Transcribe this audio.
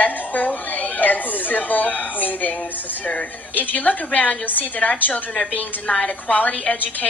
Respectful and civil meetings. If you look around, you'll see that our children are being denied a quality education.